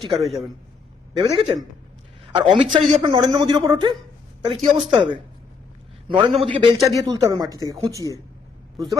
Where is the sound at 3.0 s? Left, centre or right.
Centre.